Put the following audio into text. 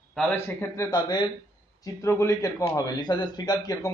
তাহলে সেক্ষেত্রে তাদের চিত্রগুলি কিরকম হবে, লিসাজাস ফিগার কিরকম?